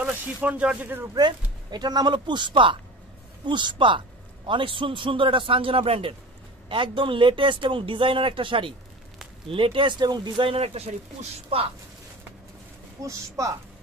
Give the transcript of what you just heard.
হলো শিফন জর্জেটের উপরে, এটার নাম হলো পুষ্পা। পুষ্পা অনেক সুন্দর, এটা সানজানা ব্র্যান্ডের, একদম লেটেস্ট এবং ডিজাইনার একটা শাড়ি, লেটেস্ট এবং ডিজাইনার একটা শাড়ি, পুষ্পা। পুষ্পা।